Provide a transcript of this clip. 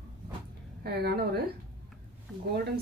அழகான ஒரு கோல்டன்.